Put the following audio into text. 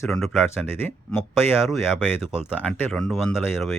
రెండు ప్లాట్స్ అండి. ఇది 36 55 కొలత, అంటే 220.